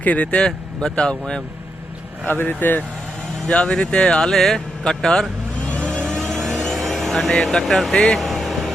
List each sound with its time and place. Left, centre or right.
0.0 s speech: left
0.4 s speech: centre
2.2 s speech: left
3.4 s speech: centre
5.6 s vehicle: left
6.1 s vehicle: centre
7.9 s speech: centre
8.2 s vehicle: centre